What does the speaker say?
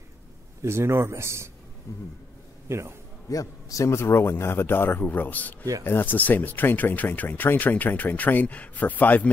is enormous. Mm-hmm. You know. Yeah. Same with rowing. I have a daughter who rows. Yeah. And that's the same. It's train, train, train, train, train, train, train, train, train for 5 minutes.